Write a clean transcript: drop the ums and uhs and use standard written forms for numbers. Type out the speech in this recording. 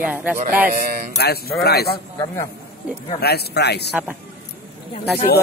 Ya, rice price. Rice price. Rice price. Apa? Nasi goreng.